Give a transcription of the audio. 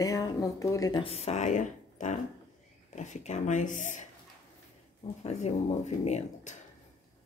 No tule, na saia, tá? Pra ficar mais... Vamos fazer um movimento.